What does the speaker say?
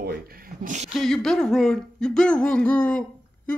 Yeah, you better run. You better run, girl. You